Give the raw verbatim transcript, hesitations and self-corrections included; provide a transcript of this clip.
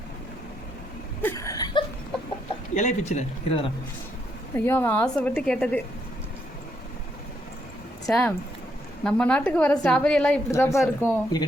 இலைய பிச்சுல இரு வரேன். ஐயோ, அவன் ஆசைப்பட்டு கேட்டது. சாம், நம்ம நாட்டுக்கு வர ஸ்ட்ராபெரி எல்லாம் இப்படிதான்ப்பா இருக்கும். இங்க.